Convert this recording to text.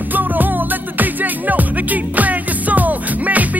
Blow the horn, let the DJ know to keep playing your song. Maybe.